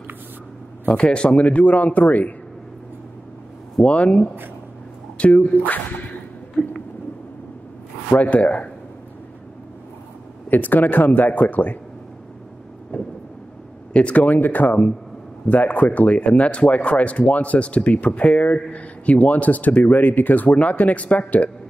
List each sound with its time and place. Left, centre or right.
0.8 s speech: left
3.8 s speech: left
6.6 s a sound: centre
8.1 s speech: left
10.5 s speech: left
13.9 s speech: left